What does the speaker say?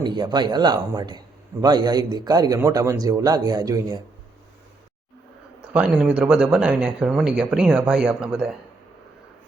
ગયા ભાઈ હલાવવા માટે. ભાઈ આ એક દી કારીગર મોટા બનશે એવું લાગે આ જોઈને. તો ફાઇનલી મિત્રો, બધા બનાવી નાખ્યો, મળી ગયા પ્રિય ભાઈ આપણા બધા.